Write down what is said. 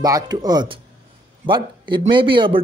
Back to Earth, but it may be able